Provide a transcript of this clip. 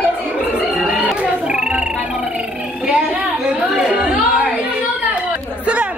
Yes, let's do it. No, we don't know that one. Sit down.